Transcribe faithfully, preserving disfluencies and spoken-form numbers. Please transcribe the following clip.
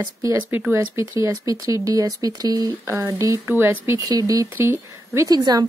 S P, S P two, S P three, S P three D, S P three D two, S P three D three. With example.